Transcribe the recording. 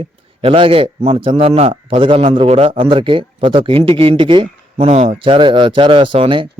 ఇలాగే మన చంద్రన్న పథకాలందరూ కూడా అందరికీ ప్రతి ఒక్క ఇంటికి ఇంటికి మనం చేరవేస్తామని.